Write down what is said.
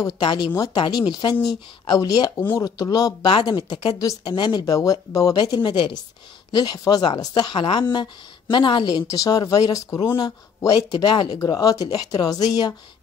والتعليم والتعليم الفني أولياء أمور الطلاب بعدم التكدس أمام بوابات المدارس للحفاظ على الصحة العامة منعا لانتشار فيروس كورونا واتباع الإجراءات الاحترازية.